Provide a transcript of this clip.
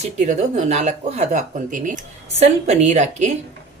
ಇಟ್ಟಿರೋದು 4, ಅದು ಹಾಕ್ಕೊತೀನಿ. ಸ್ವಲ್ಪ ನೀರು ಹಾಕಿ.